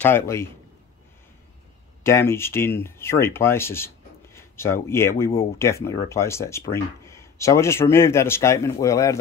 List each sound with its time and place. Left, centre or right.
0.0 s speech: centre
2.0 s speech: centre